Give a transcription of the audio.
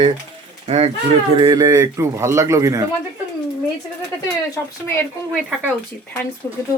হ্যাঁ, ঘুরে ফিরে এলে একটু ভাল লাগলো কিনা? তোমাদের তো মেয়ে ছেলেদের কাছে সবসময় এরকম হয়ে থাকা উচিত, থ্যাঙ্কসফুল, কিন্তু।